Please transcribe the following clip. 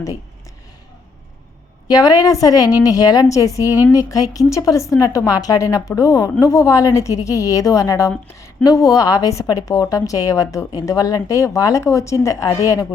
ఎవరైనా సరే నిన్ను హేళన చేసి నిన్ను కించపరుస్తున్నట్టు మాట్లాడినప్పుడు నువ్వు వాళ్ళని తిరిగి ఏదో అనడం, నువ్వు ఆవేశపడిపోవటం చేయవద్దు. ఎందువల్లంటే వాళ్ళకు వచ్చింది అదే అని.